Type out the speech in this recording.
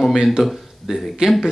Momento, desde que empezó.